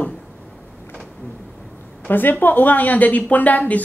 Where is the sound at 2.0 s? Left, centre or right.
Left.